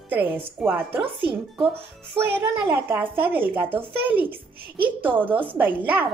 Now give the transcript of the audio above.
3, 4, 5 fueron a la casa del gato Félix y todos bailaban.